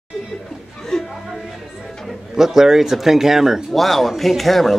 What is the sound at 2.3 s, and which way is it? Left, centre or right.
Speech, centre.